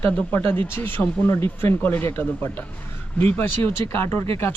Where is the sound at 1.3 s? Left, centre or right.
Left.